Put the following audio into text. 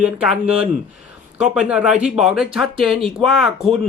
อนการเงิน ก็เป็นอะไรที่บอกได้ชัดเจนอีกว่าคุณ